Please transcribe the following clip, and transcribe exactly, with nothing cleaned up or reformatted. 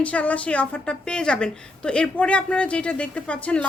ইনশাল্লাহ সেই অফারটা পেয়ে যাবেন। তো এরপরে আপনারা যেটা দেখতে পাচ্ছেন।